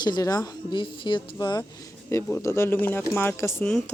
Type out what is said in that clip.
2 lira bir fiyat var. Ve burada da Luminarc markasının